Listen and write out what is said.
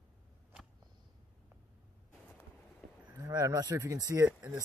All right, I'm not sure if you can see it in this